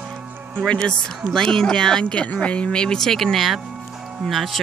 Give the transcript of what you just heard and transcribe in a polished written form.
We're just laying down, getting ready, maybe take a nap. I'm not sure.